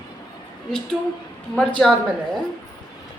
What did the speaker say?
ಇಷ್ಟು ಮಡಚಿ ಆದಮೇಲೆ.